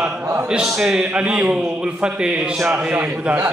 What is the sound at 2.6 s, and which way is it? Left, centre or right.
Speech, right.